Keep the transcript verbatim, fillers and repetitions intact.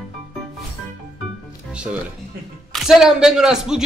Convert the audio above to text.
İşte böyle. Selam, ben Uras. Bugün